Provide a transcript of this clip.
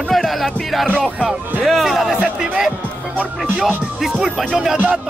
No era la tira roja. Si la desactivé, fue por presión. Disculpa, yo me adapto.